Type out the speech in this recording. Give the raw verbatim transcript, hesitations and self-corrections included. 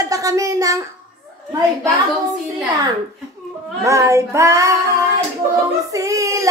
Kanta kami ng May Bagong Silang. May bagong silang.